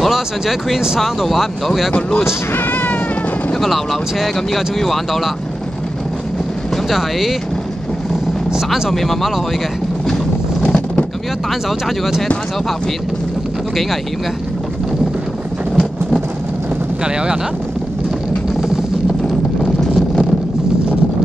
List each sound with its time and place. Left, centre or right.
0.1 s speech: centre
2.0 s speech: centre
2.5 s cat: left
3.5 s speech: centre
6.9 s speech: centre
8.9 s speech: centre
10.6 s vehicle: left
17.0 s speech: right
19.8 s vehicle: centre